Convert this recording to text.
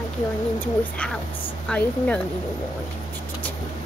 Going into his house. I have no need to worry.